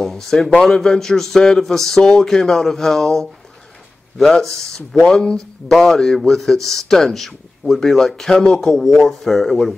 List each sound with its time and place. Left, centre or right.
0.0 s a man's voice: centre